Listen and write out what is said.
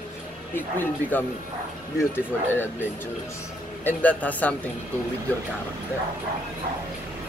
It will become beautiful and adventurous. And that has something to do with your character.